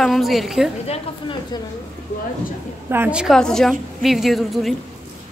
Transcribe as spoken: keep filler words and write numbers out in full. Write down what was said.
Çıkarmamız gerekiyor. Neden kafanı örtüyorsun anne? Ben çıkartacağım. Bir videoyu durdurayım.